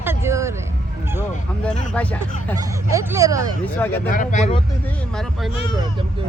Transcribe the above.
જોરે. જો સમજાય ને ભાષા. એટલે રોવે. મારા વિશ્વા કહેતા હું બોલું? પાસે રોતી હતી, મારા પાસે નહીં રોય, કેમ કે.